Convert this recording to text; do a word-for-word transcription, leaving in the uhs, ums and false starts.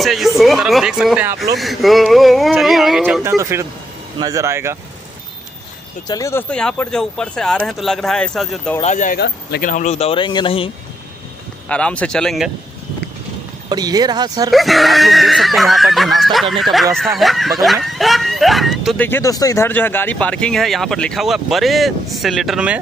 से इस तरफ देख सकते हैं आप लोग। चलिए आगे चलते हैं तो फिर नज़र आएगा। तो चलिए दोस्तों, यहाँ पर जो ऊपर से आ रहे हैं तो लग रहा है ऐसा जो दौड़ा जाएगा, लेकिन हम लोग दौड़ेंगे नहीं, आराम से चलेंगे। और ये रहा सर, आप लोग देख सकते हैं यहाँ पर जो नाश्ता करने का व्यवस्था है बगल में। तो देखिए दोस्तों, इधर जो है गाड़ी पार्किंग है, यहाँ पर लिखा हुआ है बड़े से लेटर में।